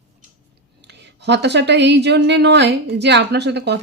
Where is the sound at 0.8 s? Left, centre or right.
Right.